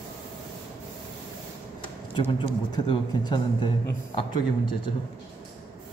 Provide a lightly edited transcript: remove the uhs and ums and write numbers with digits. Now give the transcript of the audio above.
이쪽은 좀 못해도 괜찮은데 앞쪽이 문제죠.